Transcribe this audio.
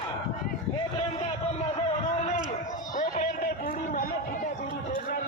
जोपर्यंत आपण माझं होणार नाही, तोपर्यंत जोडी मालक सुद्धा जोडी सोडणार.